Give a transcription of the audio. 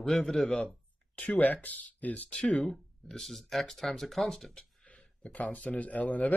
Derivative of 2x is 2. This is x times a constant. The constant is ln of